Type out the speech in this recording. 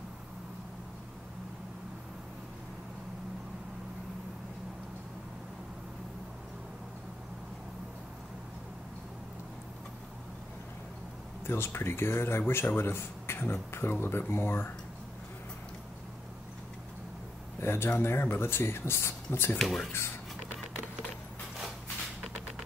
Feels pretty good. I wish I would have kind of put a little bit more edge on there, but let's see. Let's see if it works.